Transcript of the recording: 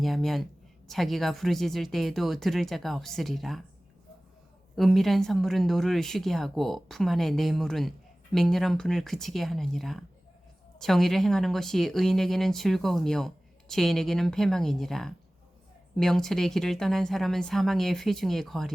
아니하면 자기가 부르짖을 때에도 들을 자가 없으리라. 은밀한 선물은 노를 쉬게 하고 품 안의 뇌물은 맹렬한 분을 그치게 하느니라. 정의를 행하는 것이 의인에게는 즐거우며 죄인에게는 패망이니라. 명철의 길을 떠난 사람은 사망의 회중에 거하리라.